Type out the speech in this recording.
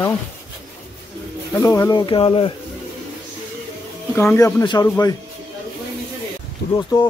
Hello hello, क्या हाल है? कहाँ गए अपने शाहरुख भाई? तो दोस्तों।